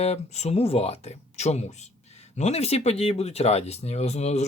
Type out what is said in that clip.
сумувати чомусь. Ну, не всі події будуть радісні.